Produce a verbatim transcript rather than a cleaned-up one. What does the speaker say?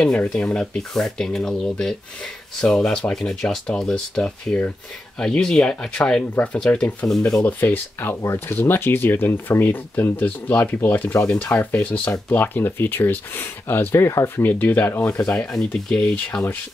And everything I'm gonna have to be correcting in a little bit. So that's why I can adjust all this stuff here. Uh, usually I, I try and reference everything from the middle of the face outwards, because it's much easier than for me than there's a lot of people like to draw the entire face and start blocking the features. Uh, it's very hard for me to do that only because I, I need to gauge how much